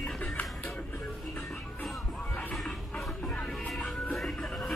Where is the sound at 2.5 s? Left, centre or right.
Centre.